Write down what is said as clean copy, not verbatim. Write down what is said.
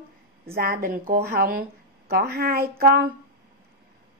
Gia đình cô Hồng có hai con.